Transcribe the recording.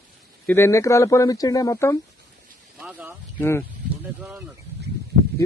ఇది ఎన్ని ఎకరాల పొలం ఇచ్చిండే మొత్తం? మాకా 2 ఎకరాలు అన్నాడు.